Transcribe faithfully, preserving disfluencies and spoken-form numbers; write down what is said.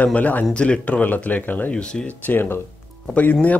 M L അഞ്ച് litre വെള്ളത്തിലേക്കാണ് use ചെയ്യേണ്ടത്. അപ്പോൾ ഇന്ന് ഞാൻ